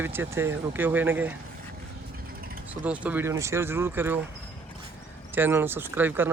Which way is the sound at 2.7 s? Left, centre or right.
Centre.